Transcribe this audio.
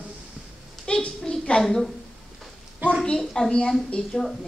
Explicando por qué habían hecho.